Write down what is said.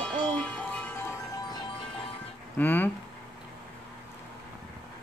Hmm?